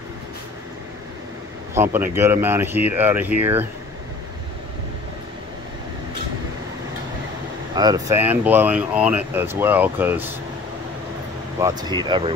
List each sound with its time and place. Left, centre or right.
1.8 s speech: centre
7.7 s speech: centre
11.6 s speech: centre